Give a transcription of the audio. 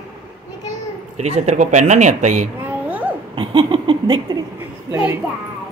त्रिशा तेरे को पहनना नहीं आता ये? नहीं। देख तेरी लग रही।